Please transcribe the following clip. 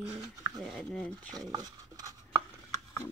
Wait, I didn't show you.